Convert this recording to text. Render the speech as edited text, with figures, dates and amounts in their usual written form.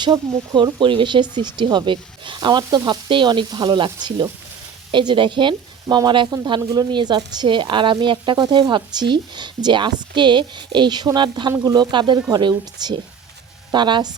সব মুখর পরিবেশের সৃষ্টি হবে। আমার তো ভাবতেই অনেক ভালো লাগছিল। এই যে দেখেন মামারা এখন ধানগুলো নিয়ে যাচ্ছে, আর আমি একটা কথাই ভাবছি যে আজকে এই সোনার ধানগুলো কাদের ঘরে উঠছে, তারা।